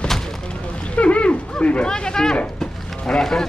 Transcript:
对无？对无？好啦。